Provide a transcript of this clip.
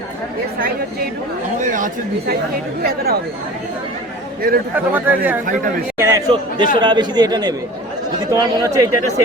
এর সাইজ হচ্ছে এইটুকু, আমাদের আছে। সাইজ এইটুকু, এতটা হবে। এর একটু খাইটা বেশি। কেন 100-150 টাকা বেশি দিয়ে এটা নেবে? যদি তোমার মনে হচ্ছে এটা একটা।